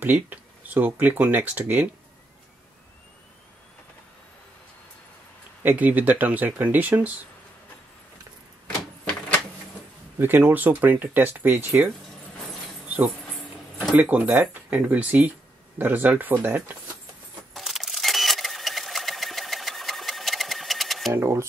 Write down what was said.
Complete. So click on next again. Agree with the terms and conditions. We can also print a test page here. So click on that and we'll see the result for that. And also